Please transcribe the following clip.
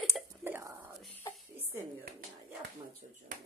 Ya üf, istemiyorum ya. Yapma çocuğum.